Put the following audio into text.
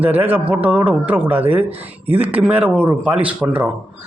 இந்த ரேகை போட்டதோடு விட்டுறக்கூடாது. இதுக்கு மேலே ஒரு பாலிஷ் பண்ணுறோம்.